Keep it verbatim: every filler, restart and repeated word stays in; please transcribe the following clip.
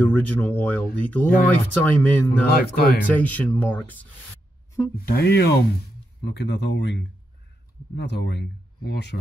Original oil, the Yeah, lifetime in uh, lifetime. Quotation marks. Damn! Look at that O-ring. Not O-ring, washer.